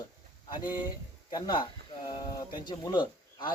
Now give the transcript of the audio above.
आणि त्यांना त्यांची मुलं आज.